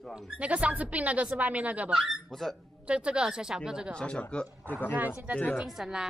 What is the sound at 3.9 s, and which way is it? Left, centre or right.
Speech, centre.